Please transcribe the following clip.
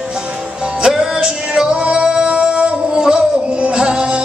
There's an old, old house.